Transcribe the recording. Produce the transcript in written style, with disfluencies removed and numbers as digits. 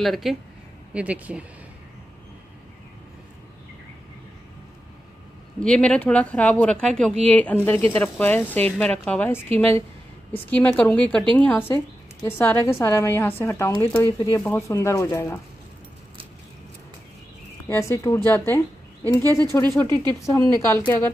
Colour के। ये देखिए, ये मेरा थोड़ा ख़राब हो रखा है क्योंकि ये अंदर की तरफ को है, साइड में रखा हुआ है। इसकी मैं करूँगी कटिंग यहाँ से, ये सारा के सारा मैं यहाँ से हटाऊँगी तो ये फिर ये बहुत सुंदर हो जाएगा। ये ऐसे टूट जाते हैं। इनकी ऐसी छोटी छोटी टिप्स हम निकाल के अगर।